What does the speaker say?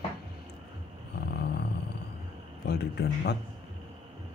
Folder download.